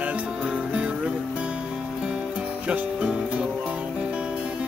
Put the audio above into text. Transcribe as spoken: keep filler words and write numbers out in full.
As the Verde River just moves along.